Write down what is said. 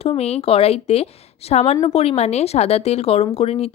প্রথমেই কড়াইতে সামান্য পরিমাণে সাদা তেল গরম করে নিতে।